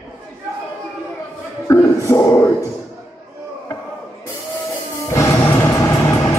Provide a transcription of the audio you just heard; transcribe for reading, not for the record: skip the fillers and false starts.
Inside.